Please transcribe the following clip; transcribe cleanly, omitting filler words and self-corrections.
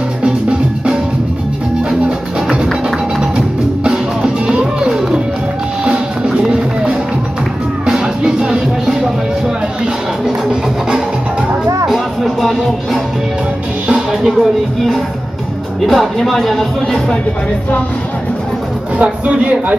Отлично, спасибо большое, отлично. Классный батл категории Kids. Итак, внимание на судьи, встаньте по местам. Так, судьи.